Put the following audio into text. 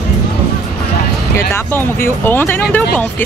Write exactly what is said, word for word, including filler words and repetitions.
Ia dar bom, viu? Ontem não deu bom, fiquei